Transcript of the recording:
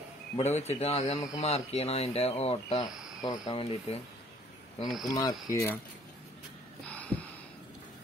ഇവിടെ വെച്ചിട്ട് ആദ്യം നമുക്ക് മാർക്ക് ചെയ്യണം. അതിന്റെ ഓട്ട തുറക്കാൻ വേണ്ടിയിട്ട് നമുക്ക് മാർക്ക് ചെയ്യാം.